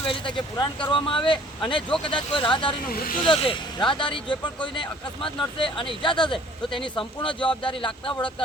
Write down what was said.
વહેલી તકે પુરાણ કરવામાં આવે અને જો કદાચ કોઈ રાહદારીનું મૃત્યુ થશે, રાહદારી જે પણ કોઈને અકસ્માત નડશે અને ઈજા થશે, તો તેની સંપૂર્ણ જવાબદારી લાગતા વળગતા.